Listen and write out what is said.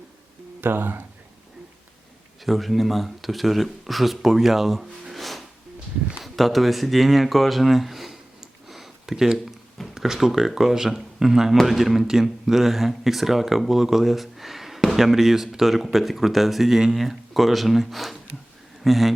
Так. Все вже нема, то все вже щось пов'яло. Татове сидіння кожане. Таке, як така штука, як кожа. Не знаю, може, дермантин, дороге, як срака було колись. Я мрію собі теж купити круте сидіння, кожане. М'ягеньке.